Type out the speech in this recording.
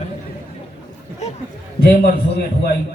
જે મરસું બેઠું આવ્યું.